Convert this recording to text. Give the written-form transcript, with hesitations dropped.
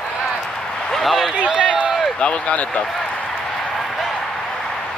That was kind of tough.